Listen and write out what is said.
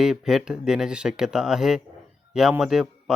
भेट देण्याची शक्यता आहे. यामध्ये.